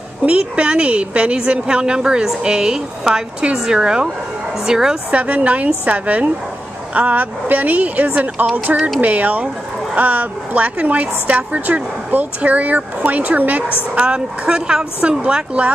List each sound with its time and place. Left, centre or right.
0.2 s a woman's voice: right
5.1 s a woman's voice: right